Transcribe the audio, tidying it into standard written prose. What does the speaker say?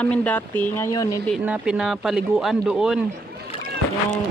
Namin dati, ngayon hindi na pinapaliguan doon. Yung